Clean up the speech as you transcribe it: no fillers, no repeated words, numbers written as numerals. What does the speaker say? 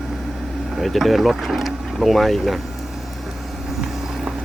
เดี๋ยวจะเดินรถ ลงมาอีกนะ